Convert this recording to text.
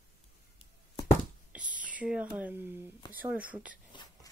Sur le foot.